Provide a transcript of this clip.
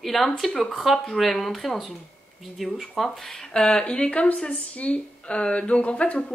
Il est un petit peu crop, je vous l'avais montré dans une vidéo je crois. Il est comme ceci, donc en fait vous